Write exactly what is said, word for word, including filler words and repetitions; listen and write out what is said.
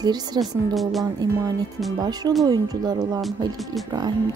Sırasında olan Emanet'in başrol oyuncuları olan Halil İbrahim.